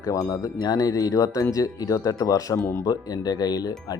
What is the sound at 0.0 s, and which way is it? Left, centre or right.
Speech, left.